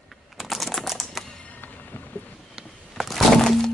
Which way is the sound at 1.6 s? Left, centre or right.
Left.